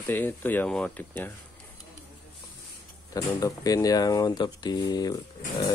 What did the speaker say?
Seperti itu ya modifnya. Dan untuk pin yang untuk di